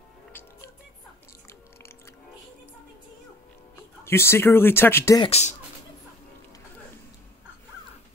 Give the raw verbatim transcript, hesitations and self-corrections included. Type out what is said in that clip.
You secretly touch dicks!